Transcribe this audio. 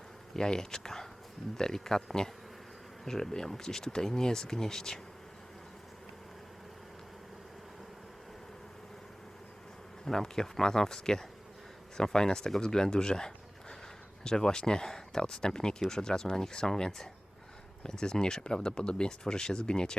Jajeczka. Delikatnie, żeby ją gdzieś tutaj nie zgnieść. Ramki hoffmanowskie są fajne z tego względu, że właśnie te odstępniki już od razu na nich są, więc jest mniejsze prawdopodobieństwo, że się zgniecie.